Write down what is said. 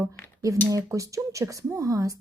І в неї костюмчик смугастий.